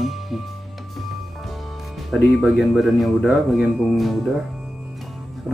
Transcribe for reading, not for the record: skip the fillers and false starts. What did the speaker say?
Nih. Tadi bagian badannya udah, bagian punggungnya udah.